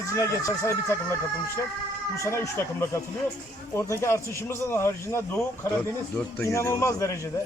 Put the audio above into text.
Geçen sene bir takımla katılmışlar. Bu sene 3 takımla katılıyor. Oradaki artışımızın haricinde Doğu Karadeniz Dört de geliyor hocam. inanılmaz derecede.